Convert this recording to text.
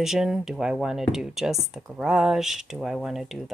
Do I want to do just the garage? Do I want to do the